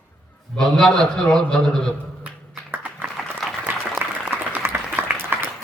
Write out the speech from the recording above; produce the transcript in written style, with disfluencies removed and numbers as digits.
ಬಂಗಾರದ ಅಕ್ಷರೊಳಗೆ ಬರೆದಿಡಬೇಕು.